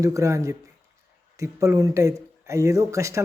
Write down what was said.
ఎందుకురా అని చెప్పి. తిప్పలు ఉంటాయి, ఏదో కష్టాలు.